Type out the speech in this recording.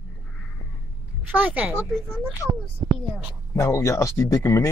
Vader. Papi, wanneer gaan ons eet? Nou ja, als die dikke meneer.